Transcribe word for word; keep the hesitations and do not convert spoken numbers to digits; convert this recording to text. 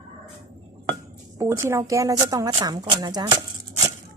ปูที่เราแกะเราจะต้องมาตำก่อนนะจ๊ะ